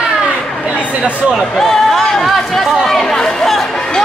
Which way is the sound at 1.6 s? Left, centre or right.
Centre.